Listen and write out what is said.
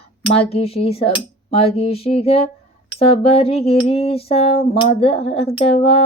மகிஷிக சபரிகிரீச மதஜவ.